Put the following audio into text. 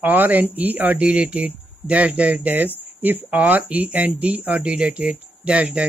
R and E are deleted, dash dash dash. If R, E and D are deleted, dash dash.